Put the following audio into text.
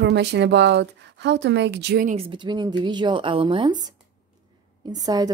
Information about how to make joinings between individual elements inside.